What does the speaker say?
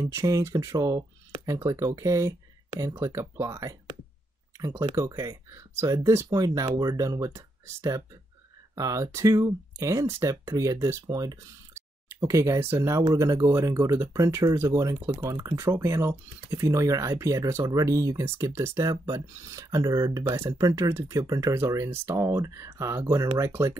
And change control and click OK and click apply and click OK. So at this point now we're done with step 2 and step 3 at this point. Okay guys, so now we're gonna go ahead and go to the printer. So go ahead and click on control panel. If you know your IP address already, you can skip this step, but under device and printers, if your printers are installed, go ahead and right click.